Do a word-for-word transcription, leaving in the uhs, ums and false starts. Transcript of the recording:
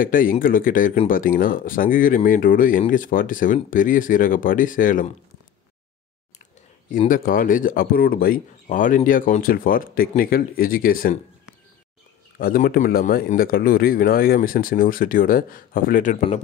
எக்ஸாக்டாக எங்கே லொக்கேட் ஆயிருக்குன்னு பார்த்தீங்கன்னா Sankagiri main road N H forty seven பெரிய சீரகப்பாடி, சேலம். இந்த college approved by All India Council for Technical Education. அது மட்டும் இல்லாமல் இந்த கல்லூரி விநாயகா மிஷன்ஸ் யூனிவர்சிட்டியோட அஃபிலேட்டட் பண்ண.